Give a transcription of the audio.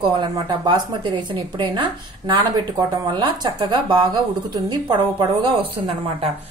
బాస్మతి రైస్ని ఎప్పుడైనా నానబెట్టుకోవటం వల్ల చక్కగా బాగా ఉడుకుతుంది, పొడవు పొడవుగా వస్తుంది అనమాట.